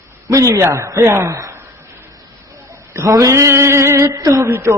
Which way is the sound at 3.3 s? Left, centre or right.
Right.